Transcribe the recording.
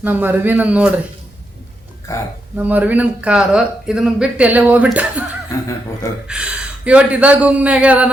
ನಮ್ಮ ಅರ್ವಿನ ನೋಡ್ರಿ. ಕಾರ್. ನಮ್ಮ ಅರ್ವಿನ ಕಾರು ಇದನ್ನ ಬಿಟ್ಟು ಎಲ್ಲೇ ಹೋಗ್ಬಿಟ್ಟ. ಇವತ್ತು ಇದಾಗ ಗುಂಗ್ನಾಗ ಅದ.